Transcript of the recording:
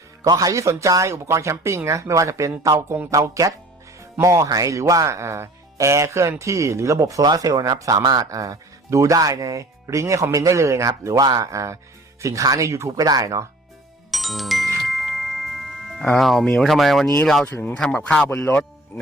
ก็ใครที่สนใจอุปกรณ์แคมปิ้งนะไม่ว่าจะเป็นเตากงเตาแก๊ส หม้อไหหรือว่า แอร์เคลื่อนที่หรือระบบโซลาร์เซลล์นะครับ สามารถดูได้ในลิงก์ในคอมเมนต์ได้เลยนะครับ หรือว่า สินค้าใน YouTube ก็ได้เนาะ อ้าวหมิวทำไมวันนี้เราถึงทำกับข้าวบนรถ